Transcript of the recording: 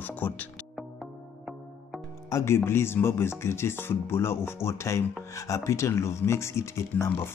Court. Arguably Zimbabwe's greatest footballer of all time, Peter Ndlovu makes it at number